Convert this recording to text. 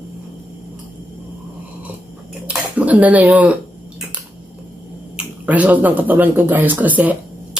Maganda na yung result ng katawan ko, guys, kasi